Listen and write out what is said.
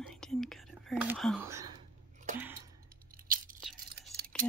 I didn't cut it very well. Try this again.